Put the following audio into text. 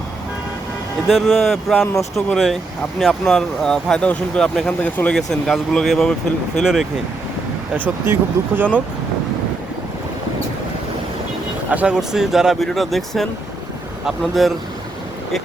এদের প্রাণ নষ্ট করে আপনি আপনার ফায়দা উসুল করে আপনি এখান থেকে চলে গেছেন গাছগুলোকে এভাবে ফেলে রেখে। সত্যিই খুব দুঃখজনক। আশা করছি যারা ভিডিওটা দেখছেন আপনাদের।